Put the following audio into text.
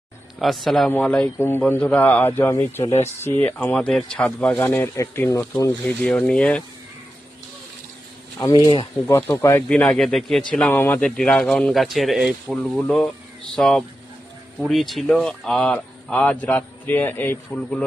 আসসালামু আলাইকুম বন্ধুরা, আজও আমি চলে এসেছি আমাদের ছাদ বাগানের একটি নতুন ভিডিও নিয়ে। আমি গত কয়েকদিন আগে দেখিয়েছিলাম আমাদের ড্রাগন গাছের এই ফুলগুলো সব কুড়ি ছিল, আর আজ রাত্রে এই ফুলগুলো।